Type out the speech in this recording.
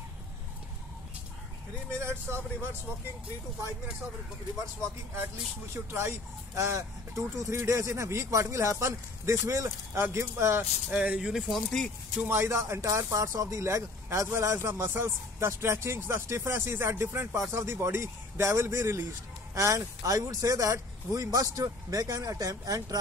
3 minutes of reverse walking, 3 to 5 minutes of reverse walking, at least we should try 2 to 3 days in a week. What will happen? This will give uniformity to the entire parts of the leg as well as the muscles, the stretchings, the stiffness is at different parts of the body, they will be released. And I would say that we must make an attempt and try.